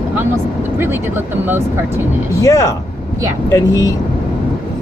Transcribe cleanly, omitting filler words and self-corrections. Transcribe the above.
Almost really did look the most cartoonish. Yeah. Yeah. And he.